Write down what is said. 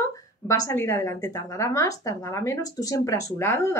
Va a salir adelante, tardará más, tardará menos, tú siempre a su lado.